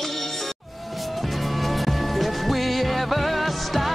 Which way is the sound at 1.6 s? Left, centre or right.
Centre.